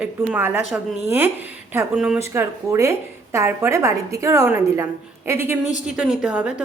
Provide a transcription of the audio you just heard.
একটু মালা সব নিয়ে ঠাকুর নমস্কার করে তারপরে বাড়ির দিকে রওনা দিলাম। এদিকে মিষ্টি তো নিতে হবে, তো।